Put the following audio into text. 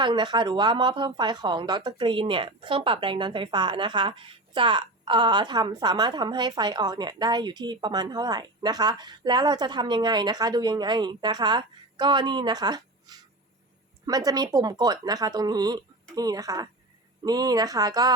นะคะ หรือว่าหม้อเพิ่มไฟของดรกรีนเนี่ยเครื่องปรับแรงดันไฟฟ้านะคะ จะ สามารถทำให้ไฟออกเนี่ยได้อยู่ที่ประมาณเท่าไหร่นะคะ แล้วเราจะทำยังไงนะคะ ดูยังไงนะคะ ก็นี่นะคะ มันจะมีปุ่มกดนะคะ ตรงนี้นี่นะคะ นี่นะคะก็